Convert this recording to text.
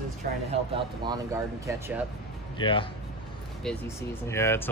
Just trying to help out the lawn and garden catch up. Yeah. Busy season. Yeah, it's